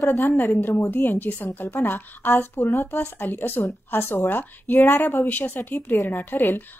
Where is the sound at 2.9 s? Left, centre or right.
Left.